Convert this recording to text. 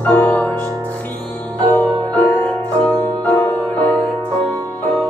Croche, triolet, triolet, triolet.